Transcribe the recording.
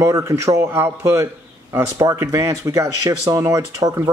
Motor control output, spark advance. We got shift solenoids, torque converter.